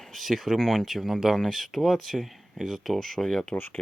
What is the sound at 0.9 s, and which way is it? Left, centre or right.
Speech, centre.